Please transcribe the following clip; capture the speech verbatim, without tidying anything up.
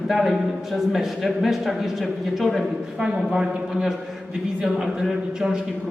Dalej przez Meszcze. W Meszczach jeszcze wieczorem trwają walki, ponieważ dywizjon artylerii ciężkiej.